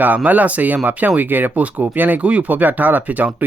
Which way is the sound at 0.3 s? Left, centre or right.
Right.